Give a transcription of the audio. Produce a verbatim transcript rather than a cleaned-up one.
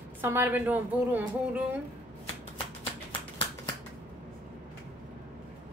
Somebody been doing voodoo and hoodoo.